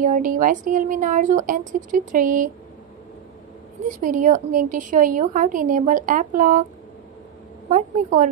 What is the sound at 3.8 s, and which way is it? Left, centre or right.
A woman's voice, right.